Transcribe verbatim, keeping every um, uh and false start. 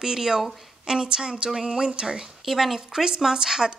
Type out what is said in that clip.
video anytime during winter. Even if Christmas had